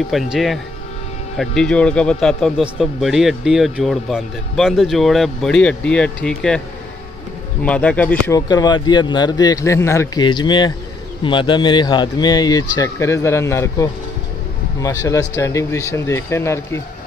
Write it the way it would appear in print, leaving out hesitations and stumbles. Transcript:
पंजे हैं। हड्डी जोड़ का बताता हूँ दोस्तों, बड़ी हड्डी और जोड़ बंद है, बंद जोड़ है, बड़ी हड्डी है, ठीक है। मादा का भी शौक करवा दिया। नर देख लें, नर केज में है, मादा मेरे हाथ में है। ये चेक करें ज़रा नर को, माशाल्लाह स्टैंडिंग पोजीशन देख लें नर की।